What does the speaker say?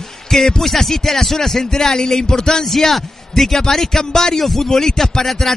Que después asiste a la zona central, y la importancia de que aparezcan varios futbolistas para tratar.